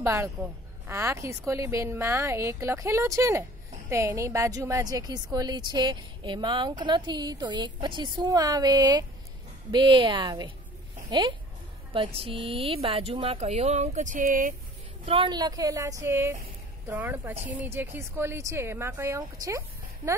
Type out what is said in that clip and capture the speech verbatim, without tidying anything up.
બાળકો, આ ખિસકોલી બેનમાં એક લખેલો છે ને, તો એની બાજુમાં જે ખિસકોલી છે એમાં અંક નથી, તો એક પછી શું આવે? બે આવે. હે, પછી બાજુમાં કયો અંક છે? ત્રણ લખેલા છે. ત્રણ પછીની જે ખિસકોલી છે એમાં કયો અંક છે?